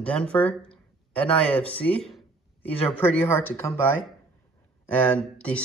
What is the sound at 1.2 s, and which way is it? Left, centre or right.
Speech, centre.